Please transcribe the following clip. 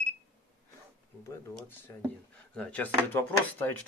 B21. Да, часто задают вопрос, ставить.